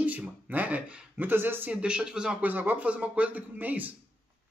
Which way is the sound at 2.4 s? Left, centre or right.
Right.